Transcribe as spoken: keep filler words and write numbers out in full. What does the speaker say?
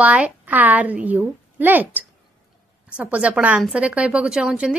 Why are you late? Suppose ଆପଣ ଆନ୍ସରରେ କହିବାକୁ ଚାହୁଁଛନ୍ତି।